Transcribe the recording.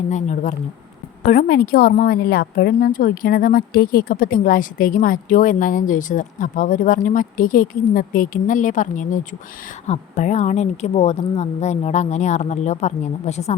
എന്ന് എന്നോട് പറഞ്ഞു. അപ്പോഴും എനിക്ക് ഓർമ്മ വന്നില്ല. അപ്പോഴും ഞാൻ ചോദിക്കണത് മറ്റേ കേക്ക് അപ്പോൾ തിങ്കളാഴ്ചത്തേക്ക് മാറ്റുമോ എന്നാണ് ഞാൻ ചോദിച്ചത്. അപ്പോൾ അവർ പറഞ്ഞു മറ്റേ കേക്ക് ഇന്നത്തേക്കെന്നല്ലേ പറഞ്ഞതെന്ന് ചോദിച്ചു. അപ്പോഴാണ് എനിക്ക് ബോധം വന്നത് എന്നോട് അങ്ങനെയായിരുന്നല്ലോ പറഞ്ഞതെന്ന്. പക്ഷേ.